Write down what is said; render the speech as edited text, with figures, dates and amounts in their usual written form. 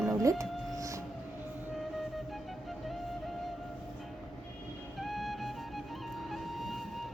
बनवलेत.